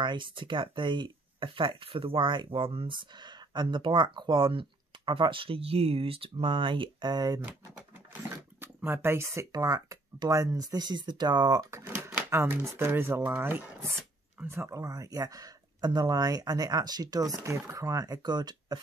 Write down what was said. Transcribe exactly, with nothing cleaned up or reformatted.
To get the effect for the white ones, and the black one I've actually used my um my basic black blends. This is the dark and there is a light. Is that the light? Yeah, and the light, and it actually does give quite a good